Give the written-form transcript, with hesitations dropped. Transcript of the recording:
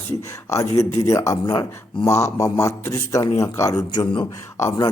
আজকের দিনে আপনার মা বা মাতৃস্থানীয় কারোর জন্য আপনার।